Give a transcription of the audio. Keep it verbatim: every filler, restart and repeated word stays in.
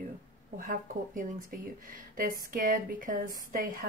Or have caught feelings for you. They're scared because they have